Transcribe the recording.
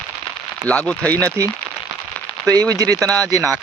લાગુ થઈ નથી. તો એવી જ રીતના જે નાકા